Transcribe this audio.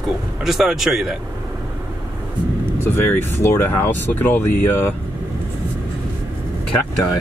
Cool. I just thought I'd show you that. It's a very Florida house. Look at all the cacti.